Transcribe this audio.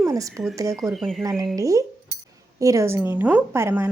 మనస్ఫూర్తిగా కోరుకుంటున్నానండి. ఈరోజు నేను పరమాన్నం.